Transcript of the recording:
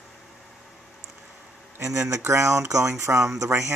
And then the ground going from the right-hand